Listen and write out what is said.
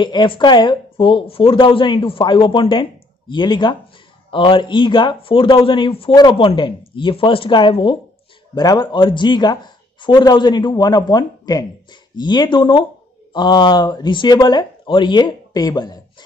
F का है वो 4000 इंटू 5/10 ये लिखा, और ई का 4000 इंटू 4/10 ये फर्स्ट का है वो बराबर, और जी का 4000 इंटू 1/10, ये दोनों रिसीवेबल है और ये पेएबल है।